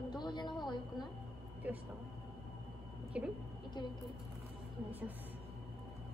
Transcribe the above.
同時の方が良くない？どうした？いける？いけるいける。お願いします。